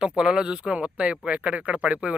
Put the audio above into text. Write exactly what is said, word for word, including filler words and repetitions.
పొలంలో చూసుకున్న మొత్తం ఎక్కడెక్కడ పడిపోయి.